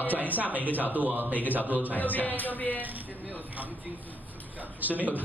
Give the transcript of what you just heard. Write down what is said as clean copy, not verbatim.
转一下每个角度哦，每个角度都转一下。右边，右边。没有糖精是吃不下去。是没有。